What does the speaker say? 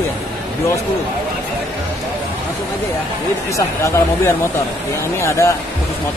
Ya, di bawah 10. Langsung aja ya. Jadi dipisah antara mobil dan motor. Yang ini ada khusus motor.